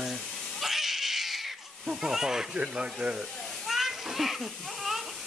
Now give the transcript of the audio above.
Oh, I didn't like that.